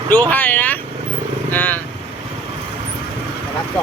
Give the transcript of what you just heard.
ดูให้นะ รับ